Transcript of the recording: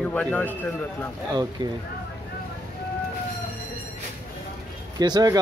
New Badnawar Stand, Ratlam. Okay. कैसा है?